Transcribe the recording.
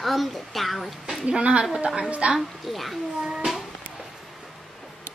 Arms down. You don't know how to put the arms down? Yeah.